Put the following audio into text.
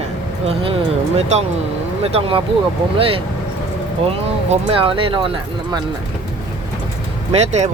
เออไม่ต้องมาพูดกับผมเลย ผมไม่เอาแน่นอนอ่ะน้ำมันอ่ะ แม้แต่